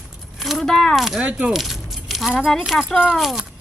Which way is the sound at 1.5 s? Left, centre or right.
Centre.